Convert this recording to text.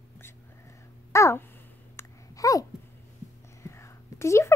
Oh. Hey. Did you